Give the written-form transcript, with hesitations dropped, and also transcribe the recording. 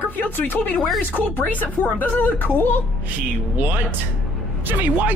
Field, so he told me to wear his cool bracelet for him. Doesn't it look cool? He what? Jeffy, why